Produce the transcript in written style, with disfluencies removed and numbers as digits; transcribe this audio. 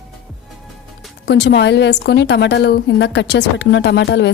కొంచెం ఆయిల్ వేసుకొని టమాటాలు ఇందాక కట్ చేసి పెట్టుకున్న టమాటాలు.